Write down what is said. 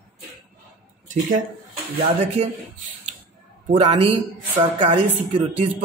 ठीक है, याद रखिए, पुरानी सरकारी सिक्योरिटीज।